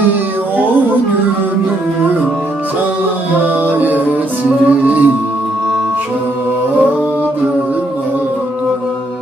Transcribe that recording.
O günün sayesi şadıma.